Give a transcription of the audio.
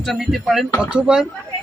নিতে পারেন, অথবা।